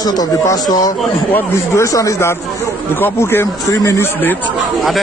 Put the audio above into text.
Of the pastor, what the situation is that the couple came 3 minutes late and then.